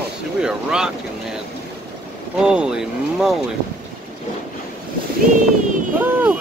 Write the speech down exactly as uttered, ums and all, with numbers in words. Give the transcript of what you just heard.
See, we are rocking, man. Holy moly. Woo!